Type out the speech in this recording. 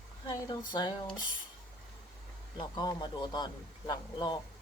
Hydrogel แล้วก็มาดูตอนหลังลอก